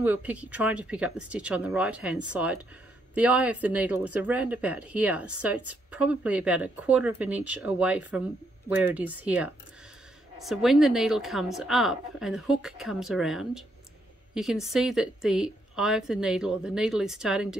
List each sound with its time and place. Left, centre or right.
0.0 s speech: centre